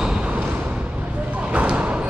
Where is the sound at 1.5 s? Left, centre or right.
Right.